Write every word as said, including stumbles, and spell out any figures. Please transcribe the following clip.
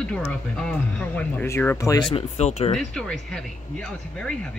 The door open Oh. for one moment. Here's your replacement filter. This door is heavy. Yeah, oh, it's very heavy.